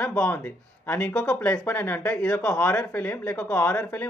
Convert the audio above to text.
బాగుంది. అండ్ ఇంకొక plus point ఏంటంటే ఇది ఒక హారర్ ఫిలిం, లేక ఒక హారర్ ఫిలిం.